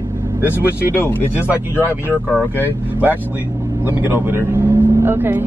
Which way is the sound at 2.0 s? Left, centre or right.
Right.